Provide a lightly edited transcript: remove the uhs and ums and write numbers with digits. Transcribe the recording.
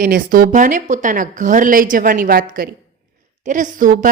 તેને શોભાને પોતાના ઘર લઈ જવાની વાત કરી. ત્યારે શોભા